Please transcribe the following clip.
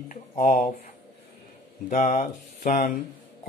Of the sun.